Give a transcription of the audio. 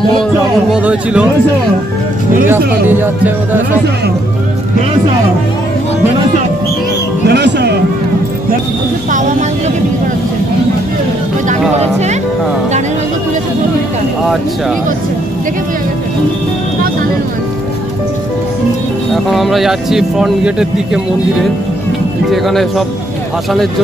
রাবণ বধ হয়েছিল, এই রাস্তা দিয়ে যাচ্ছে বোধহয় সব। পাওয়া মালগুলোকে বিক্রি করা হচ্ছে। ওই দান করেছে, দানের মালগুলো তুলেছে পুরো। আচ্ছা, দেখে বোঝা গেছে সব দানের মাল। এখন আমরা যাচ্ছি ফ্রন্ট গেটের দিকে মন্দিরের, যেখানে সব ভাসানের জন্য।